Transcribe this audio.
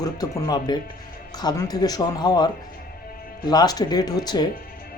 গুরুত্বপূর্ণ আপডেট, খাদম থেকে সন হওয়ার লাস্ট ডেট হচ্ছে।